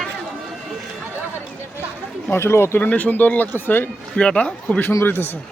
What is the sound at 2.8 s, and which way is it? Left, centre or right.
Speech, left.